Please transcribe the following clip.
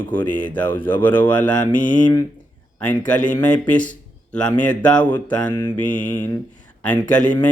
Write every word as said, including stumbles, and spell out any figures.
করে দাও জবরওয়ালা মিম, আইন কালিমায় পেশ লামে দাও তানবিন, আইন কালিমায়।